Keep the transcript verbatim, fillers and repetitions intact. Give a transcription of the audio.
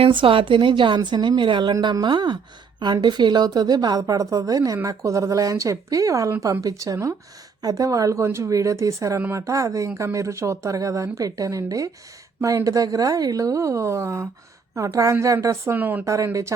నేను స్వాతిని, ఝాన్సీని మీరు వెళ్ళండి అమ్మా, ఆంటీ ఫీల్ అవుతుంది, బాధపడుతుంది, నేను నాకు కుదరదులే అని చెప్పి వాళ్ళని పంపించాను. అయితే వాళ్ళు కొంచెం వీడియో తీశారనమాట. అది ఇంకా మీరు చూస్తారు కదా అని పెట్టానండి. మా ఇంటి దగ్గర వీళ్ళు ట్రాన్స్జెండర్స్ ఉంటారండి.